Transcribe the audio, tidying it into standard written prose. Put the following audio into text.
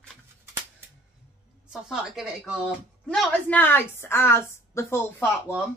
So I thought I'd give it a go. Not as nice as the full fat one.